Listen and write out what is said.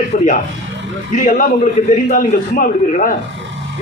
கேட்பது யார்? இது எல்லாம் உங்களுக்கு தெரிந்தால் நீங்கள் சும்மா விடுவீர்களா?